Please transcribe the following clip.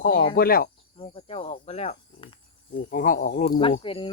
เขาออกเบิดแล้ว หมูเขาเจ้าออกไปแล้ว ของเขาออกรุ่นหมู มันเป็น